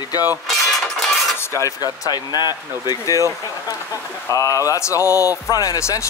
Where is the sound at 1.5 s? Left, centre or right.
Left.